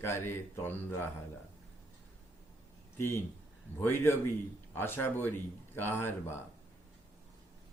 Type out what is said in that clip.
কারে তন্দ্রাহারা। 3. ভৈরবী আশাবরী কাহার বাপ?